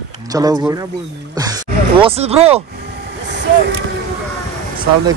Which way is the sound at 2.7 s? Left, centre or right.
Right.